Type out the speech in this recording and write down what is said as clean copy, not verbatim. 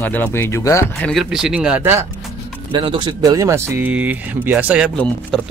Nggak ada lampunya juga. Hand grip di sini nggak ada. Dan untuk seat beltnya masih biasa ya, belum.